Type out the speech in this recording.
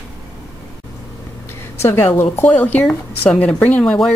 So I've got a little coil here, so I'm going to bring in my wire.